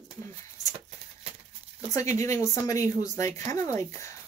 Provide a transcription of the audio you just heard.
Looks like you're dealing with somebody who's like kind of like